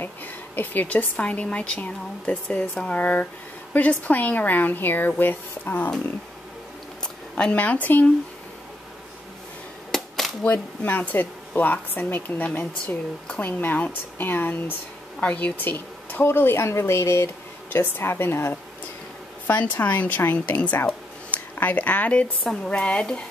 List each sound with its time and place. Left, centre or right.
0.0 s a woman's voice: left
7.0 s a sound: centre
7.5 s a woman's voice: left
9.8 s a sound: centre
10.4 s a woman's voice: left
17.6 s speech: left
19.6 s a woman's voice: left